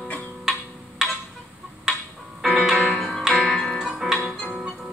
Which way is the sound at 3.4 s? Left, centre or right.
Left.